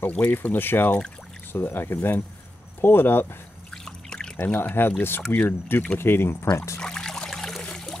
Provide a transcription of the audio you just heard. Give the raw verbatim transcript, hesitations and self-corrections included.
away from the shell so that I can then pull it up and not have this weird duplicating print.